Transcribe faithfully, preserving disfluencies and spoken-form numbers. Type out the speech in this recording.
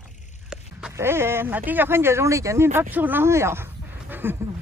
Thế mà tí cho khán giả trong đi cho nên đắp xuống nó rồi.